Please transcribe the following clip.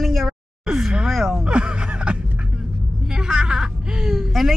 In your ass, for real. And then